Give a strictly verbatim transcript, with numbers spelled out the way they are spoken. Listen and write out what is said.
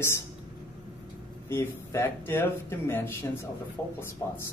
The effective dimensions of the focal spots.